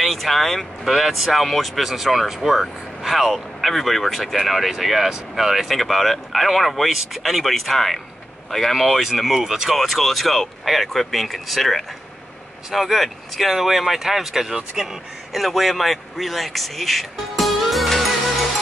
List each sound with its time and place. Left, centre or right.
0.0 s speech: centre
0.8 s speech: centre
9.8 s speech: centre